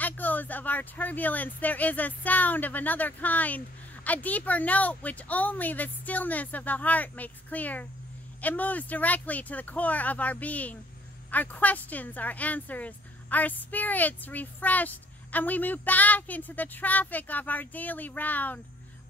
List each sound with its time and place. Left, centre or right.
0.0 s speech: centre